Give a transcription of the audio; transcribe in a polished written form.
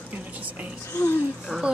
And I just ate.